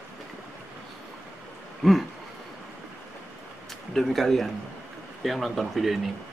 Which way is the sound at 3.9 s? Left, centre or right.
Centre.